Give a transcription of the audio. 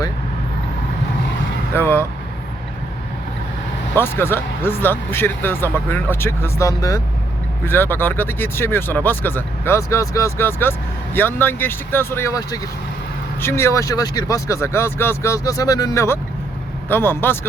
Devam. Bas gaza, hızlan. Bu şeritte hızlan. Bak önün açık, hızlandığın. Güzel. Bak arkadaki yetişemiyor sana. Bas gaza. Gaz, gaz, gaz, gaz, gaz. Yandan geçtikten sonra yavaşça gir. Şimdi yavaş yavaş gir. Bas gaza. Gaz, gaz, gaz, gaz. Hemen önüne bak. Tamam, bas.